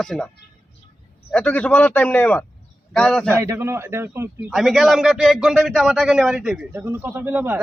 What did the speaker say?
না, এত কিছু বলার টাইম নেই আমার, কাজ আছে। এটা কোনো আমি গেলাম গা, তুই 1 ঘন্টার ভিতরে আমার টাকা নিয়ে বাড়িতে দিবি। এটা কোনো কথা বলে ভাই?